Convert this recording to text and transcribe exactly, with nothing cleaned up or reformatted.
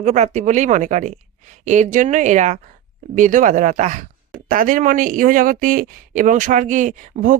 স্বর্গপ্রাপ্তি বলেই মনে করে। এর জন্য এরা বেদবাদরতা। তাদের মনে ইহজগতে এবং স্বর্গে ভোগ।